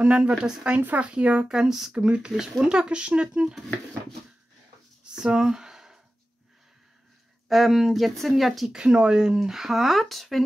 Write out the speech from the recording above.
Und dann wird das einfach hier ganz gemütlich runtergeschnitten. So. Jetzt sind ja die Knollen hart. Wenn